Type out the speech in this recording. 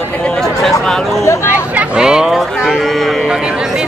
Sukses selalu. Oke.